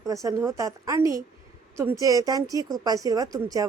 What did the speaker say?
प्रसन्न होतात आणि त्यांची कृपाशीर्वाद तुमच्या.